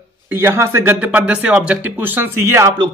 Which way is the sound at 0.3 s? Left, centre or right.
Right.